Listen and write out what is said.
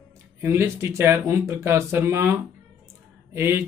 English teacher Om Prakash Sharma, age.